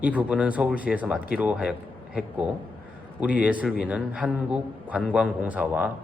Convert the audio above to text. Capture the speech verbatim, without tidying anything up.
이 부분은 서울시에서 맡기로 했고 우리 예술위는 한국관광공사와.